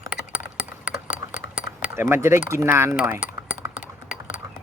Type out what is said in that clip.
แต่มันจะได้กินนานหน่อย